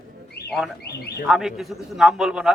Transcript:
আমি কিছু কিছু নাম বলবো না।